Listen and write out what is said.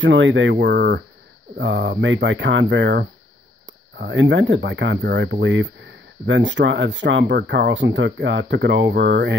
Originally, they were made by Convair, invented by Convair, I believe. Then Stromberg Carlson took it over,